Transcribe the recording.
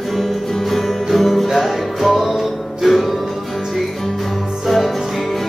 ได้พบตัวจริงสักที